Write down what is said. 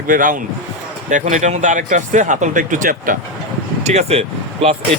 Round. এখন এটার মধ্যে আরেকটা আসছে, হাতলটা একটু চ্যাপটা, ঠিক আছে? প্লাস।